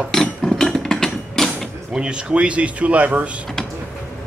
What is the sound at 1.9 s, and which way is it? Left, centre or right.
Speech, centre.